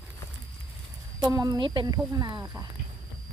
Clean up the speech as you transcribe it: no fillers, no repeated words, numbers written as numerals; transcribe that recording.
ตรงมุมนี้เป็นทุ่งนาค่ะ